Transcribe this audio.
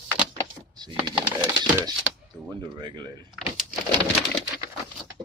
so you can access the window regulator.